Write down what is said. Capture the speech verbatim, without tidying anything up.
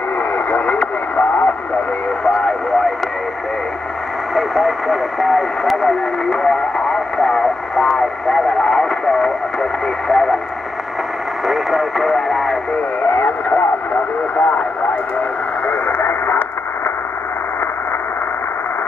Good evening, Bob, W five Y J C. Hey, thanks for the five seven, and you are also five seven, also fifty-seven. three K two N R B and Club W five Y J C. Thanks, Bob.